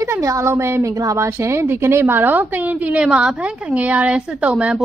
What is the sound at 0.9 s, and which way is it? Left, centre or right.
A woman's voice, right.